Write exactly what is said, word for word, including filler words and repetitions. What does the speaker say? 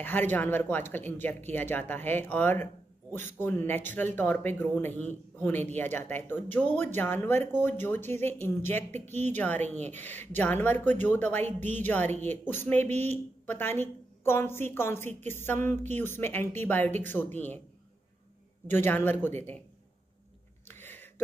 हर जानवर को आजकल इंजेक्ट किया जाता है और उसको नेचुरल तौर पे ग्रो नहीं होने दिया जाता है। तो जो जानवर को जो चीज़ें इंजेक्ट की जा रही हैं, जानवर को जो दवाई दी जा रही है, उसमें भी पता नहीं कौन सी कौन सी किस्म की उसमें एंटीबायोटिक्स होती हैं जो जानवर को देते हैं। तो।